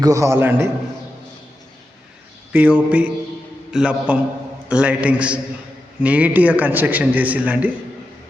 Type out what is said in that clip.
Hall అండి. POP, లప్పం, lightings నీట్గా construction చేసిల్లండి.